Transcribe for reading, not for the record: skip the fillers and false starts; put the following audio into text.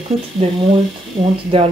Cât de mult unt de